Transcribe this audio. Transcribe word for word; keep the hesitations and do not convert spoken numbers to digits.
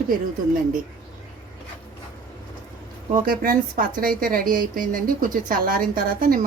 పెరుగుతుందండి. Okay friends, పచ్చడి అయితే రెడీ అయిపోయిందండి. కొంచెం చల్లారిన తర్వాత నిమ్మ.